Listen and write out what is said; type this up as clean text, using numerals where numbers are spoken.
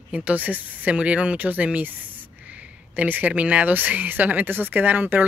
Entonces se murieron muchos de mis germinados y solamente esos quedaron, pero